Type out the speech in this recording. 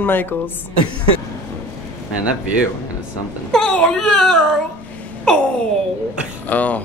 Michaels. Man, that view, man, is something. Oh, yeah! Oh! Oh.